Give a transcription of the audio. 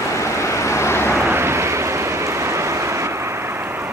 (no speech)